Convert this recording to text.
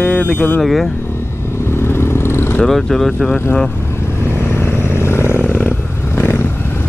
निकलने लगे। चलो चलो चलो चलो।